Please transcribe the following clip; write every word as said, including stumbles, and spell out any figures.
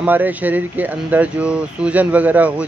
हमारे शरीर के अंदर जो सूजन वगैरह हो।